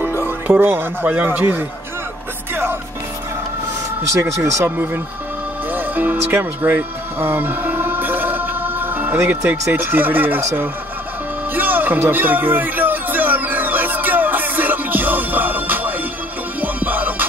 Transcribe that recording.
Put On by Young Jeezy. Just so you can see the sub moving. This camera's great. I think it takes HD video, so it comes out pretty good. I said I'm young by the way, the one by the